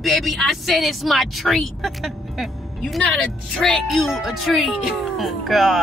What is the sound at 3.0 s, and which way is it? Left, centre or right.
Speech, left.